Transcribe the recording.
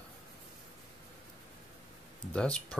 That's